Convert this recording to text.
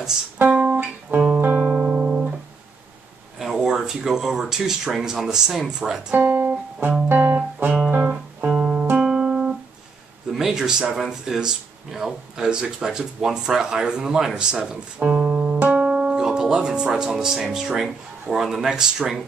Or if you go over two strings on the same fret. The major seventh is, you know, as expected, one fret higher than the minor seventh. You go up 11 frets on the same string, or on the next string.